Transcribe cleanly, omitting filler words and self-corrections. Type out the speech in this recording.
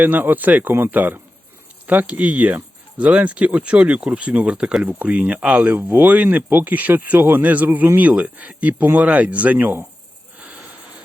На оцей коментар. Так і є. Зеленський очолює корупційну вертикаль в Україні, але воїни поки що цього не зрозуміли і помирають за нього.